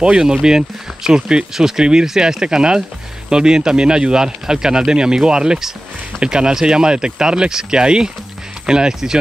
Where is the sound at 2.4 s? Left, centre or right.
Right.